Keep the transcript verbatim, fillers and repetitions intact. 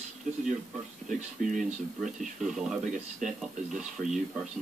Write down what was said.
This is your first experience of British football. How big a step up is this for you personally?